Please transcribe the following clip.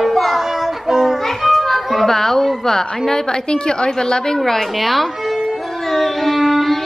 Vulva. I know, but I think you're over loving right now.